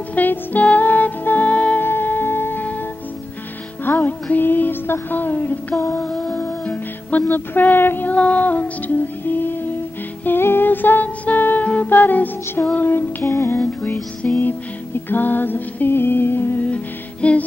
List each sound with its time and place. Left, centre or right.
0.1 s music: left
1.8 s music: left
3.8 s music: left
6.0 s music: centre
6.7 s music: left
8.1 s music: left
13.2 s music: left
14.2 s music: left
15.0 s a sound: left
16.6 s music: left